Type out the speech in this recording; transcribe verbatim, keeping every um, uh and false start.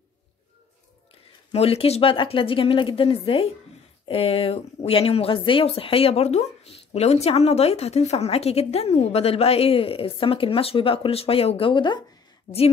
ما اقولكيش بقى الأكلة دي جميلة جدا إزاي، آه ويعني مغذيه وصحية برضو، ولو انت عامله دايت هتنفع معاكي جدا، وبدل بقى إيه السمك المشوي بقى كل شوية والجو ده دي.